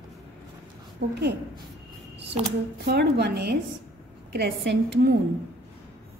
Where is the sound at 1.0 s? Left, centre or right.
Right.